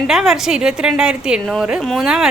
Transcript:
രണ്ടാം വർഷം 22,800, മൂന്നാം.